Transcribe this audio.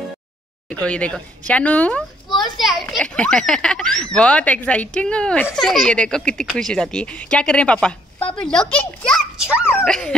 देखो ये देखो शानू, बहुत एक्साइटिंग हो। अच्छा ये देखो कितनी खुश हो जाती है। क्या कर रहे हैं पापा? पापा लुकिंग।